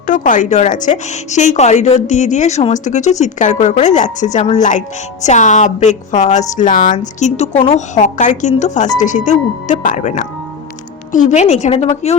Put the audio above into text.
Corridor আছে, সেই corridor দিয়ে দিয়ে সমস্ত কিছু চিৎকার করে করে যাচ্ছে, যেমন লাইক চা, ব্রেকফাস্ট, লাঞ্চ, কিন্তু কোনো হকার কিন্তু ফার্স্ট এসিতে উঠতে পারবে না। ইভেন এখানে তোমাকে কেউ